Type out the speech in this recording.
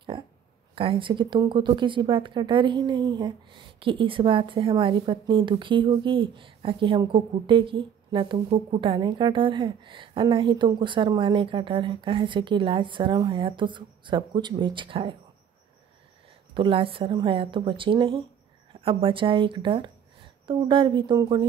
हाँ, काहे से कि तुमको तो किसी बात का डर ही नहीं है कि इस बात से हमारी पत्नी दुखी होगी आ कि हमको कूटेगी। ना तुमको कुटाने का डर है और ना ही तुमको शर्माने का डर है। काहे से कि लाज शर्म हया तो सब कुछ बेच खाए हो, तो लाज शर्म हया तो बची नहीं। अब बचा एक डर, तो वो डर भी तुमको नहीं।